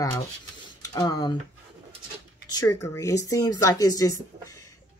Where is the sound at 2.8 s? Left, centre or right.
Centre.